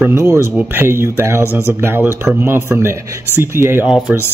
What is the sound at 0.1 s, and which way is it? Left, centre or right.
A man's voice, right.